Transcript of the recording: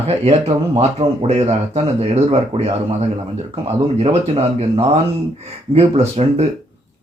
ஏற்றமும் மாற்றமும் உடையதாகத்தான் இந்த எதிர்பார்க்கக்கூடிய 6 மாதங்கள் அமைஞ்சிருக்கும். அதுவும் 24 4 + 2.